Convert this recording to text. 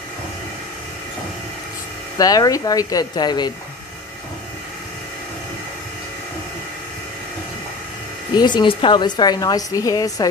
Very, very good, David. Using his pelvis very nicely here, so